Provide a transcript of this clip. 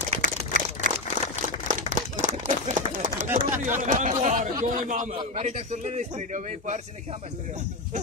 To dobrý, ale mám pohár, to nemáme. Mary, tak tohle není strejdovi, pohár si necháme strejdovi.